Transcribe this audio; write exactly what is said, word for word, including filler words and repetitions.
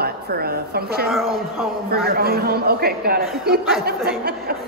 For a function? For our own home. I For your own think. home? Okay, got it. I think.